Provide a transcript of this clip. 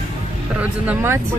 Родина-мать.